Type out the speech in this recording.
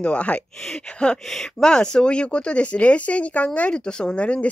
のは、はい。まあ、そういうことです。冷静に考えるとそうなるんです。